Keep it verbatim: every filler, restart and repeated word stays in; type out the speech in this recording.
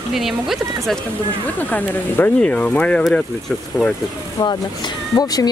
Блин, я могу это показать? Как думаешь, будет на камеру видно? Да не, моя вряд ли что-то схватит. Ладно. В общем,